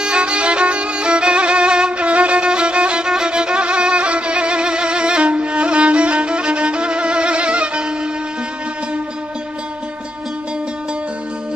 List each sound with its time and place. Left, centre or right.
0.0 s violin: right